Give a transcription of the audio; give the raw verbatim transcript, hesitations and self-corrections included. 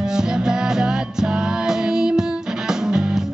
Step at a time.